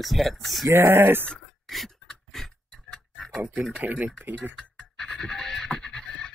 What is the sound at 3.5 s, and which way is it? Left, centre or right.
Speech, centre.